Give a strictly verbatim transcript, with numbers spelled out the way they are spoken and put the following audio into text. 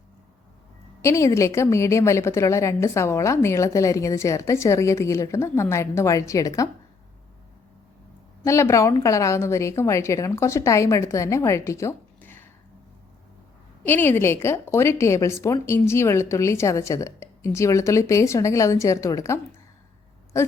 ഇനി ഇതിലേക്ക് മീഡിയം വലിപ്പത്തിലുള്ള രണ്ട് സവോള നീളത്തിൽ അരിഞ്ഞത് ചേർത്ത് ചെറിയ തീയിലിട്ടൊന്ന് നന്നായിട്ടൊന്ന് വഴറ്റിയെടുക്കാം. നല്ല ബ്രൗൺ കളറാകുന്നതുവരേക്കും വഴറ്റിയെടുക്കണം. കുറച്ച് ടൈം എടുത്ത് തന്നെ വഴറ്റിക്കോ. ഇനി ഇതിലേക്ക് ഒരു ടേബിൾ സ്പൂൺ ഇഞ്ചി വെളുത്തുള്ളി ചതച്ചത്, ഇഞ്ചി വെളുത്തുള്ളി പേസ്റ്റ് ഉണ്ടെങ്കിൽ അതും ചേർത്ത് കൊടുക്കാം. അത്.